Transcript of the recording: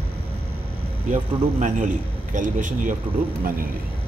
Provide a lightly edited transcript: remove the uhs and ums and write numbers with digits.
You have to do manually. Calibration you have to do manually.